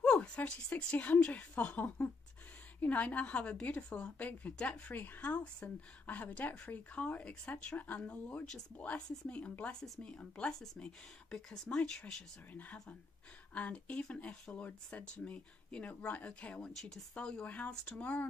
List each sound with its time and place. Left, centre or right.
0.0 s a woman's voice: centre